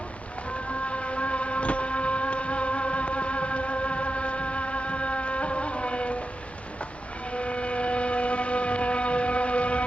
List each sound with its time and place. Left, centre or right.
0.9 s music: left
7.3 s vehicle: left